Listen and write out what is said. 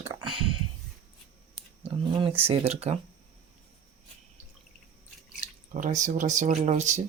ഒന്ന് മിക്സ് ചെയ്തെടുക്കാം. കുറേശ്ശെ കുറേശ്ശെ വെള്ളമൊഴിച്ച്.